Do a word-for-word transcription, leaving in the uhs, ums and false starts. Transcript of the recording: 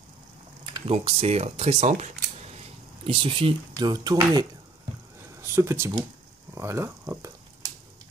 Donc c'est très simple. Il suffit de tourner ce petit bout. Voilà, hop.